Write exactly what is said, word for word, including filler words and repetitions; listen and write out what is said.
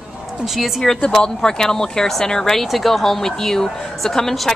And she is here at the Baldwin Park Animal Care Center, ready to go home with you. So come and check.